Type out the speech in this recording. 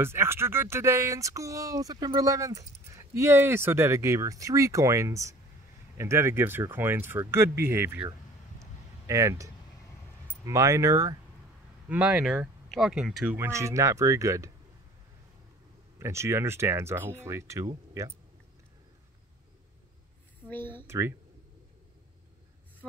Was extra good today in school, September 11th. Yay! So Dada gave her 3 coins, and Dada gives her coins for good behavior. And minor talking to when she's not very good. And she understands, hopefully. 2, yeah. 3. 3.